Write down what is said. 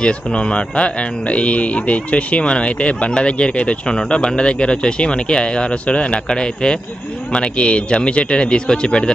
చేసుకున్నాం అనమాట. అండ్ ఇది వచ్చేసి మనం అయితే బండ దగ్గరికి అయితే వచ్చినాం అనమాట. బండ దగ్గర వచ్చేసి మనకి అయ్యగారు వస్తాడు. అండ్ అక్కడైతే మనకి జమ్మి చెట్టు అనేది తీసుకొచ్చి పెడతారు.